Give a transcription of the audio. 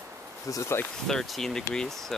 This is like 13 degrees, so.